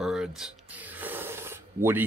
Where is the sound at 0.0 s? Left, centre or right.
Centre.